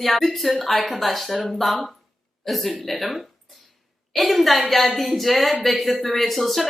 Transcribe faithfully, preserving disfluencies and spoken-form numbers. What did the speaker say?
Diyen bütün arkadaşlarımdan özür dilerim. Elimden geldiğince bekletmemeye çalışacağım.